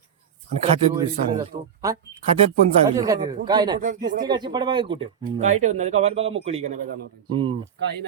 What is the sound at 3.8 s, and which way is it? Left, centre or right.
Speech, right.